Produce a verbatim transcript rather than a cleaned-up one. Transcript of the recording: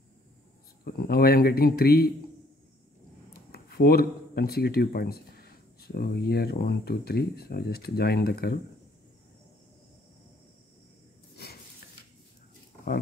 So now I am getting three, four consecutive points. So here one, two, three. So I just join the curve.